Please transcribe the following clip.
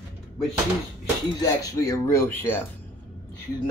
But she's actually a real chef. She's